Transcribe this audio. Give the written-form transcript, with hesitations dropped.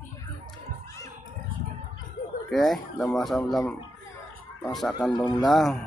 Okey, dalam masa akan bermula.